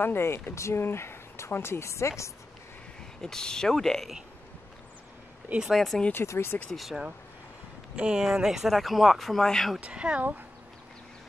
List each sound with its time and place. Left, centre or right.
0.0 s speech: left
3.2 s speech: centre
5.7 s speech: centre
6.2 s speech: left
6.7 s speech: centre
7.9 s speech: centre
9.8 s speech: right